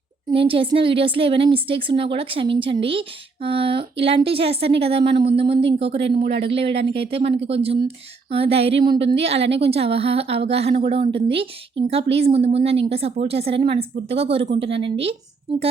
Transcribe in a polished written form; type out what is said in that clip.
నేను చేసిన వీడియోస్లో ఏమైనా మిస్టేక్స్ ఉన్నా కూడా క్షమించండి. ఇలాంటివి చేస్తానే కదా మనం ముందు ముందు ఇంకొక 2-3 అడుగులు వేయడానికి అయితే మనకి కొంచెం ధైర్యం ఉంటుంది. అలానే కొంచెం అవగాహన కూడా ఉంటుంది. ఇంకా ప్లీజ్ ముందు ముందు నన్ను ఇంకా సపోర్ట్ చేస్తారని మనస్ఫూర్తిగా కోరుకుంటున్నానండి. ఇంకా.